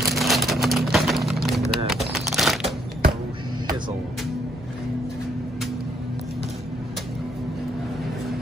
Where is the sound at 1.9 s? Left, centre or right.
Centre.